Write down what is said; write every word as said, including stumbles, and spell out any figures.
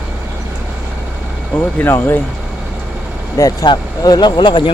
โอ้ยพี่น้องเอ้ย แดดคักเออเราเราก็ยัง